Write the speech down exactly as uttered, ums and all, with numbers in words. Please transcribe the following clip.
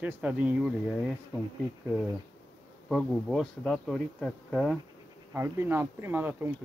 Acesta din iulie este un pic păgubos datorită că albina prima dată umple.